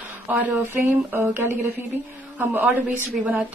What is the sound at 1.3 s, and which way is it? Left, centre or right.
Speech, right.